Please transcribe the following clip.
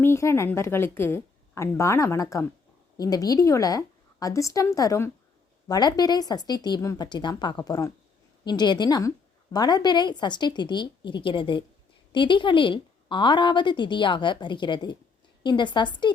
ஆன்மீக நண்பர்களுக்கு அன்பான வணக்கம். இந்த வீடியோவில் அதிர்ஷ்டம் தரும் வளர்பிறை சஷ்டி தீபம் பற்றி தான் பார்க்க போகிறோம். இன்றைய தினம் வளர்பிறை சஷ்டி திதி இருக்கிறது. திதிகளில் ஆறாவது திதியாக வருகிறது. இந்த சஷ்டி.